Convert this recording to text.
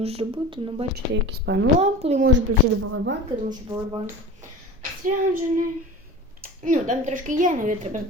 Зробити, ну, бачите, якісь пану лампу, не можу включити павербанк, тому що павербанк заряджений. Ну, там трошки є, але треба.